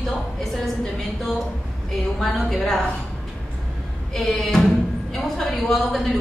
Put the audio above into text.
Es el asentamiento humano Quebrada. Hemos averiguado que en el